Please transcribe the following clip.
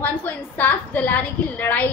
को इंसाफ दिलाने की लड़ाई।